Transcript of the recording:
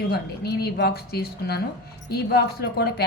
ఇదిగోండి, నేను ఈ బాక్స్ తీసుకున్నాను. ఈ బాక్స్లో కూడా.